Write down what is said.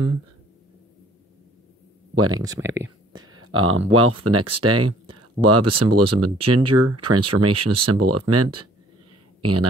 Weddings, maybe. Wealth the next day. Love, a symbolism of ginger. Transformation, a symbol of mint. And